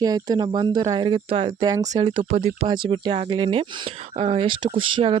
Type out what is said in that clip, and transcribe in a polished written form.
ಆಯಿತು. ನಾ ಬಂದು ರಾಯರಿಗೆ thanks ಹೇಳಿ ತುಪ್ಪ ದೀಪ ಹಚ್ಚಿಬಿಟ್ಟೆ ಆಗಲೇ. ಎಷ್ಟು ಖುಷಿ ಆಗುತ್ತೆ.